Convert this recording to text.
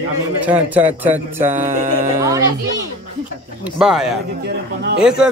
Chan, chan, chan, chan. Vaya. Eso es.